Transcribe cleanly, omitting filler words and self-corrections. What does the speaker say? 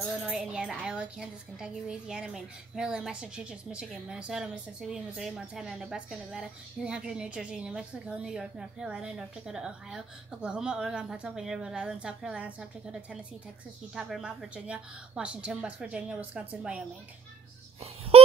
Illinois, Indiana, Iowa, Kansas, Kentucky, Louisiana, Maine, Maryland, Massachusetts, Michigan, Minnesota, Mississippi, Missouri, Montana, Nebraska, Nevada, New Hampshire, New Jersey, New Mexico, New York, North Carolina, North Dakota, Ohio, Oklahoma, Oregon, Pennsylvania, Rhode Island, South Carolina, South Dakota, Tennessee, Texas, Utah, Vermont, Virginia, Washington, West Virginia, Wisconsin, Wyoming.